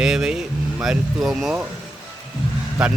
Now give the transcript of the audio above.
தேவை மருத்துவமோ.